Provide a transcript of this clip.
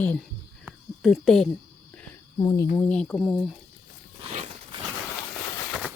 น ตื่นเต้น หมู่นี่หมู่ใหญ่กว่าหมู่